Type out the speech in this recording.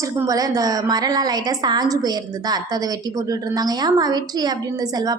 இருக்கும் போல் இந்த மரம்லாம் லைட்டாக சாஞ்சு போயிருந்தது. அத்தை அதை வெட்டி போட்டுட்டு இருந்தாங்க. ஏம்மா வெற்றி அப்படின்னு செல்வா.